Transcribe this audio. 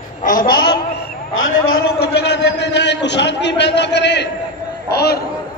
अहबाब आने वालों को जगह देते जाएं, कुशादगी पैदा करें और।